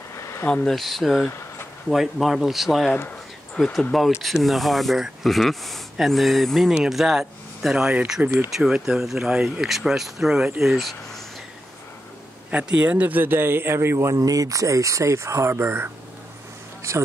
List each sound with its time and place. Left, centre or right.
0.1 s a sound: left
0.7 s speech: centre
3.1 s a sound: centre
4.2 s speech: centre
12.4 s a man's voice: right
13.9 s a man's voice: right